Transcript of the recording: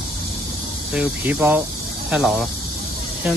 这个皮包太老了。现。